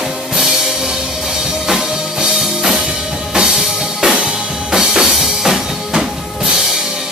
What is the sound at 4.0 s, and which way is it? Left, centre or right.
Music, centre.